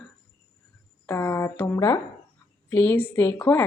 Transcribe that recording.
তা তোমরা প্লিজ দেখো।